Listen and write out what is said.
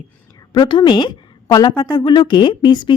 প্রথমে কলা পাতাগুলোকে পিস পিস।